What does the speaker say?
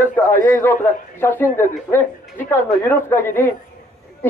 ですか、映像とか写真でですね、時間の許す限り。